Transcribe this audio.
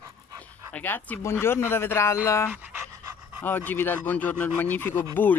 Ragazzi, buongiorno da Vetralla. Oggi vi dà il buongiorno il magnifico Bull.